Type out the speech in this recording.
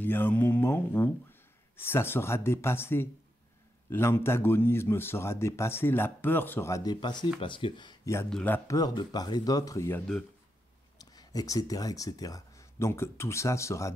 Il y a un moment où ça sera dépassé. L'antagonisme sera dépassé, la peur sera dépassée, parce qu'il y a de la peur de part et d'autre, il y a de... etc., etc. Donc tout ça sera